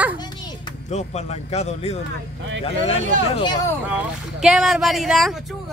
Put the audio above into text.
Dos palancados dolidos, ¿no? Ya le dan los dedos. ¡Qué barbaridad!